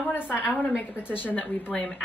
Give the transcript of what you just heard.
I want to make a petition that we blame